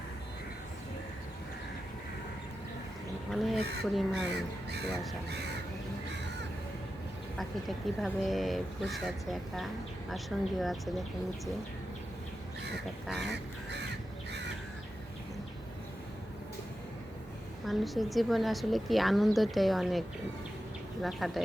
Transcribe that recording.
অনেক পরিমাণ কুয়াশা। পাখিটা কিভাবে বসে আছে একা, আর সঙ্গীও আছে দেখেন নিচে, এটা কাক। মানুষের জীবনে আসলে কি আনন্দটাই অনেক রাখাটাই।